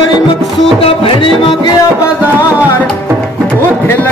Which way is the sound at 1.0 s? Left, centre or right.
Left.